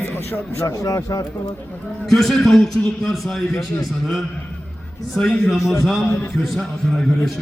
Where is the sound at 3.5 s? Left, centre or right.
Left.